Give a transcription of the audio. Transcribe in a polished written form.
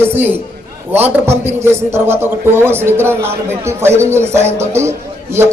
చేసి water pumping చేసిన తర్వాత ఒక 2 అవర్స్ విగ్రహాన్ని నానబెట్టి ఫైర్ ఇంజిన్ సాయంతో ఈ యొక్క.